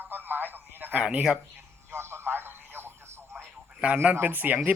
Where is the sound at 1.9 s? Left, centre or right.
Right.